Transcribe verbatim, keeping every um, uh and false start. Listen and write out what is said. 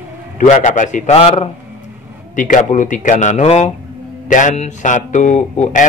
Dua kapasitor tiga puluh tiga nano dan satu U R.